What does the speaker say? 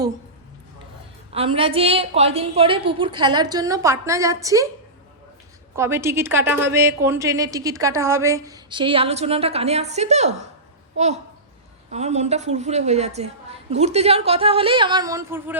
আমরা যে কয়দিন পরে পুপুর খেলার জন্য পাটনা যাচ্ছি, কবে টিকিট কাটা হবে, কোন ট্রেনের টিকিট কাটা হবে, সেই আলোচনাটা কানে আসছে তো। ও আমার মনটা ফুরফুরে হয়ে যাচ্ছে। ঘুরতে যাওয়ার কথা হলেই আমার মন ফুরফুরে।